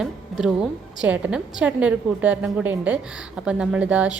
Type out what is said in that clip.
ധ്രുവും ചേട്ടനും ചേട്ടന്റെ ഒരു കൂട്ടുകാരനും കൂടെ ഉണ്ട്. അപ്പം നമ്മളിതാ.